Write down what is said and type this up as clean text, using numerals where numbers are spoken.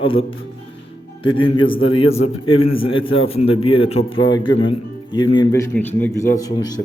Alıp dediğim yazıları yazıp evinizin etrafında bir yere toprağa gömün. 20-25 gün içinde güzel sonuçlar.